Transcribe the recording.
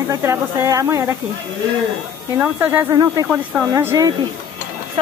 Vai tirar você amanhã daqui. Em nome de Seu Jesus, não tem condição, minha gente.